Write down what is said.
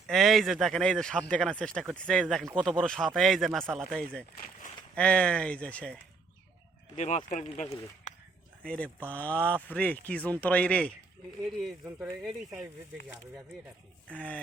এই যে দেখেন, এই যে সাপ দেখানোর চেষ্টা করতেছে। এই যে দেখেন কত বড় সাপ, এই যে মেসালাতে, এই যে, এই যে সে। এই রে বাপ রে, কি যন্ত্র এই রে। এডি যন্ত্র এডি চাই বেশি হবে এটা।